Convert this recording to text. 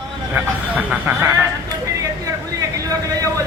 સંતોષભાઈની અત્યારે ખુલી કિલો એક લઈ આવો.